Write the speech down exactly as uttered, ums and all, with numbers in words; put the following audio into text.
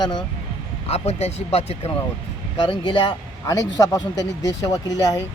आपण त्यांशी बातचीत करणार आहोत, कारण गेल्या अनेक दिवसापासून त्यांनी देशसेवा केलेली आहे.